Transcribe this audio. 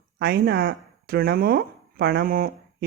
అయినా తృణమో పణమో.